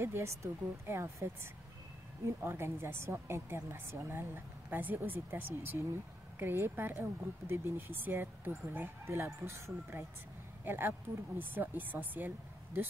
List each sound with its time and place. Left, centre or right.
0.0 s a woman's voice: right